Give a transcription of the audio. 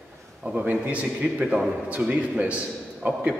Aber wenn diese Krippe dann zu Lichtmess abgebaut